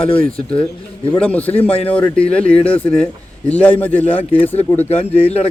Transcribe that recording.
ആലോചിച്ചിട്ട് ഇവിടെ മുസ്ലിം മൈനോറിറ്റിയിലെ ലീഡേഴ്സിനെ ഇല്ലായ്മ ചെല്ലാൻ, കേസിൽ കൊടുക്കാൻ, ജയിലിലടക്കാൻ.